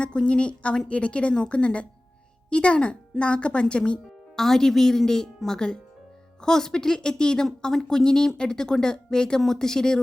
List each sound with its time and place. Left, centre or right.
0.0 s speech: left
4.4 s a woman's voice: centre